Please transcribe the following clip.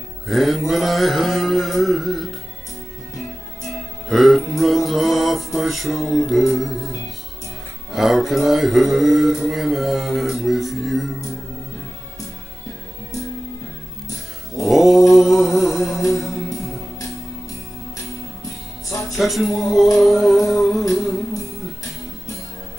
And when I hurt, hurt runs off my shoulders. How can I hurt when I'm with you? Warm, touching warm.